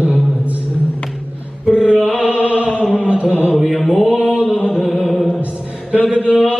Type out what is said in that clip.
Промотал я молодость, когда.